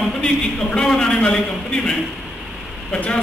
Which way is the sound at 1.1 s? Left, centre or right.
Left.